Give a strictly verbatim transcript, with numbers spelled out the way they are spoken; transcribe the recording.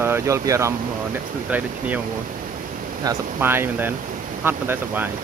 យល់ពីអារម្មណ៍អ្នកស្ទូចត្រីដូចគ្នាបងប្អូនថាសប្បាយមែនតើហត់ប៉ុន្តែសប្បាយ។